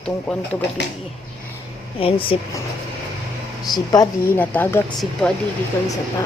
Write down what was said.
Itong kwanto gabi. And si Buddy, natagak si Buddy gikan sa.